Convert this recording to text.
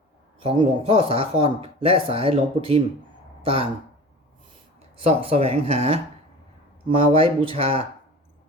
ของหลวงพ่อสาครและสายหลวงปู่ทิมต่าง เสาะแสวงหา มาไว้บูชา